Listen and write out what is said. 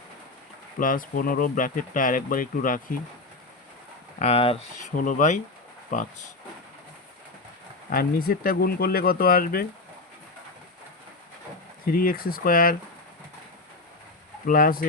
Plus 15, ব্র্যাকেটটা আরেকবার একটু রাখি, আর 16 বাই 5। আর নিচেরটা গুণ করলে কত আসবে? Three x square plus.